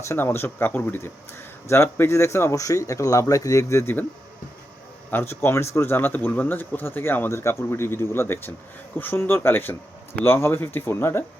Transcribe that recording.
আছেন আমাদের সব কাপড় বিডিতে। যারা পেজে দেখছেন অবশ্যই একটা love like react দিয়ে দিবেন, আর হচ্ছে কমেন্টস করে জানাতে ভুলবেন না যে কোথা থেকে আমাদের কাপড় বিডি ভিডিওগুলো দেখছেন। খুব সুন্দর কালেকশন, লং হবে 54 না এটা?